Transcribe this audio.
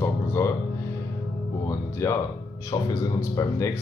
Zocken soll. Und ja, ich hoffe, wir sehen uns beim nächsten.